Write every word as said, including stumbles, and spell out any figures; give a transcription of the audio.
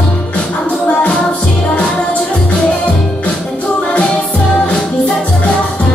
아무 말 없이 널 안아줄게. 내 품 안에서 네 상처가.